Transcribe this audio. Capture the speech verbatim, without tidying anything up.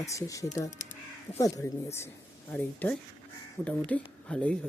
আছে, সেটা পোকা ধরে নিয়েছে, আর এইটায় মোটামুটি ভালোই।